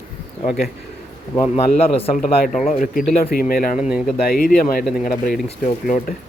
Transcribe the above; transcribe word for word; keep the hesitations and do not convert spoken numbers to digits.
Okay, അപ്പോൾ നല്ല resulted ആയിട്ടുള്ള ഒരു കിടിലം ഫീമെയിലാണ്. നിങ്ങൾക്ക് ധൈര്യമായിട്ട് നിങ്ങളുടെ ബ്രീഡിംഗ് സ്റ്റോക്കിലോട്ട്.